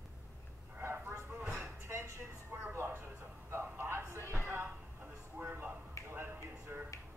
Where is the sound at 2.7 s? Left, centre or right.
Right.